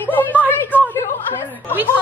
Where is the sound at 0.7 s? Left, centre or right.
Right.